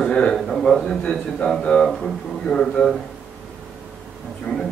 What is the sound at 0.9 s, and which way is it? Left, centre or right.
A man's voice, centre.